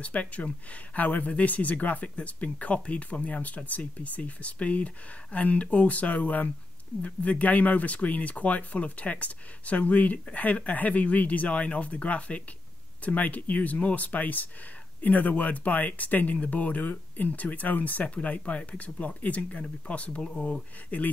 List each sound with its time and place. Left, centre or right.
0.0 s speech: left